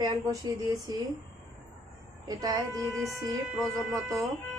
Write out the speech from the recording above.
Pan বসিয়ে দিয়েছি, এটায় দিয়ে দিচ্ছি প্রয়োজন মতো।